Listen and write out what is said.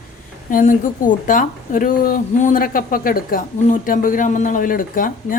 നിങ്ങൾക്ക് കൂട്ടാം. ഒരു 3.5 കപ്പൊക്കെ എടുക്കാം. 350 ഗ്രാം എന്ന അളവിലെടുക്കാം. ഞാൻ.